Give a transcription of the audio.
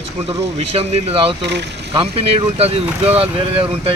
విషం నీళ్లు తాగుతారు. కంపెనీ ఉంటుంది, ఉద్యోగాలు వేరే దగ్గర ఉంటాయి.